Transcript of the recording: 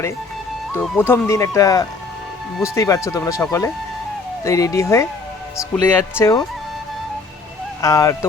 তো প্রথম দিন একটা বুঝতেই পারছো তোমরা সকলে। তো রেডি হয়ে স্কুলে যাচ্ছে ও। আর।